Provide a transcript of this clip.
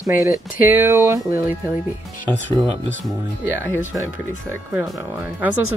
Made it to Lilli Pilli Beach. I threw up this morning. Yeah, he was feeling pretty sick. We don't know why. I was also